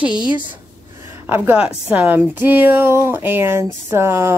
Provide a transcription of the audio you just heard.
Cheese. I've got some dill and some